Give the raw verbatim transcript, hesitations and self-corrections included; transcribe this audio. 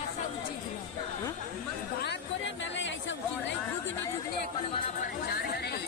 আসা উচিত না, বার করে মেলায় আসা উচিত না। এই ঘুগনি টুগনি একটু।